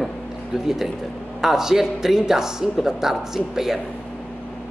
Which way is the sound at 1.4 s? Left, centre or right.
Centre.